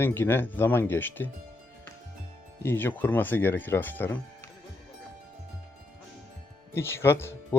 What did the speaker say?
Yine zaman geçti. İyice kuruması gerekir astarın. İki kat.